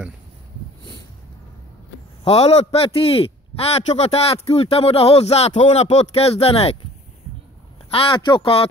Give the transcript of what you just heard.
Hallod, Peti? Ácsokat átküldtem oda hozzád, hónapot kezdenek. Ácsokat!